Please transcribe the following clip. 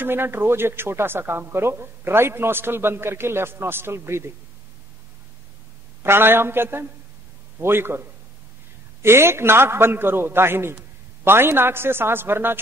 Minute रोज एक छोटा सा काम करो, राइट नॉस्ट्रल बंद करके left nostril breathing, प्राणायाम कहते हैं, वो ही करो। एक नाक बंद करो दाहिनी, बाईं नाक से सांस भरना।